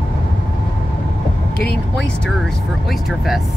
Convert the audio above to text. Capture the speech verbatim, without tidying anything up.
Getting oysters for Oyster Fest.